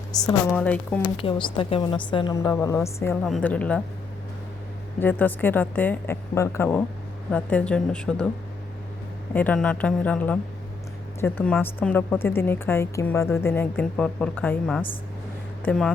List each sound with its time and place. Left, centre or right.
0.3 s a woman's voice: centre
1.2 s a woman's voice: left; by 3.8 s centre
4.9 s a woman's voice: centre
9.3 s a woman's voice: centre